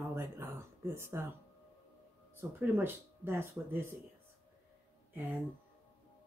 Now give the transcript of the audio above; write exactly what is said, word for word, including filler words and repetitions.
All that uh, good stuff. So pretty much that's what this is. And